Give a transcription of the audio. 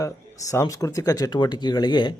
ಸಾಂಸ್ಕೃತಿಕ ಚಟುವಟಿಕೆಗಳಿಗೆ.